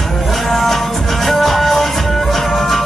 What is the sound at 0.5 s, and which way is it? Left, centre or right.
Music, centre.